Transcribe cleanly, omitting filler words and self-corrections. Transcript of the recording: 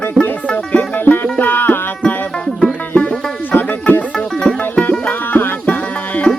কে চোখে মেলে টাকায় বন্ধুরে, সবে কে চোখে মেলে টাকায়।